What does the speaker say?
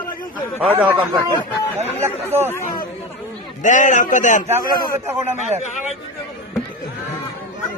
হয় দেখো। দেন, আপনি দেন। তখন আমি।